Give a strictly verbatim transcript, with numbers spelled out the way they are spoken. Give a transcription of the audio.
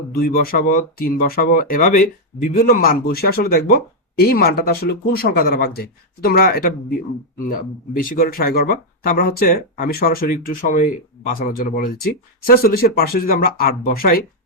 দুই বসাবো, তিন বসাবো, এভাবে বিভিন্ন মান বসিয়ে আসলে দেখবো এই মানটাতে আসলে কোন সংখ্যা দ্বারা ভাগ যায়। তো তোমরা এটা বেশি করে ট্রাই করবা। তো আমরা হচ্ছে আমি সরাসরি একটু সময় বাঁচানোর জন্য বলে দিচ্ছি, ছেচল্লিশের পাশে যদি আমরা আট বসাই।